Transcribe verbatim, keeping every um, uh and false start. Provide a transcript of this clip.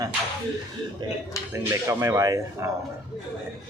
ดึงดึงเหล็กก็ไม่ไหวอ่า